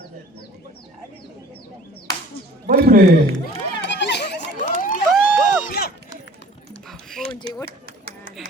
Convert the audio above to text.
ಬಲಿಪುಲೆ.